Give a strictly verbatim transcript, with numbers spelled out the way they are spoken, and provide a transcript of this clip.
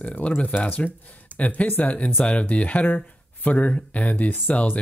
A little bit faster, and paste that inside of the header, footer, and the cells.